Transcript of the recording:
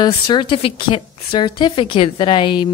The certificate that I